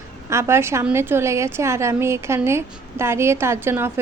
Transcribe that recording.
আবার সামনে চলে গেছে, আর আমি এখানে দাঁড়িয়ে তার জন্য।